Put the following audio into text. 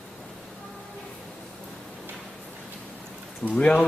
Real.